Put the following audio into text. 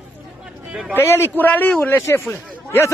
Că el e cu raliurile, șefule. El.